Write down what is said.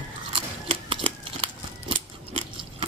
(no speech)